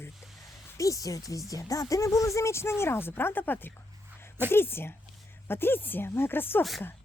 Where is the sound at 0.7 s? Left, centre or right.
Centre.